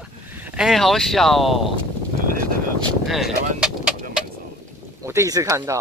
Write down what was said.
哎，好小哦。而且这个台湾好像蛮少的。我第一次看到。